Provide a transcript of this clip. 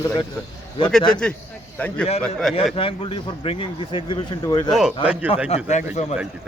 Okay Chachi, thank you. We are thankful to you for bringing this exhibition to Vizag. Oh, thank you, thank you. Thank you so much. Thank you.